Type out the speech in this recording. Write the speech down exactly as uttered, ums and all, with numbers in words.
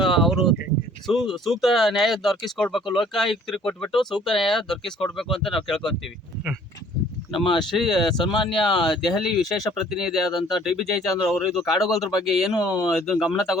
ಅವರು ಸೂ ಸೂಕ್ತ ನ್ಯಾಯ ದೊರಕಿಸ್ಕೊಡ್ಬೇಕು. ಲೋಕಾಯುಕ್ತರಿಗೆ ಕೊಟ್ಬಿಟ್ಟು ಸೂಕ್ತ ನ್ಯಾಯ ದೊರಕಿಸ್ಕೊಡ್ಬೇಕು ಅಂತ ನಾವು ಕೇಳ್ಕೊಂತೀವಿ. ನಮ್ಮ ಶ್ರೀ ಸನ್ಮಾನ್ಯ ದೆಹಲಿ ವಿಶೇಷ ಪ್ರತಿನಿಧಿಯಾದಂಥ ಟಿ ಬಿ ಜಯಚಂದ್ರ ಅವರು ಇದು ಕಾಡುಗೊಲ್ಲರ ಬಗ್ಗೆ ಏನು ಇದು ಗಮನ ತಗೋ.